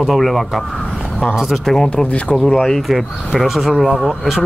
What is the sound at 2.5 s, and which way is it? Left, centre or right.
Speech, centre.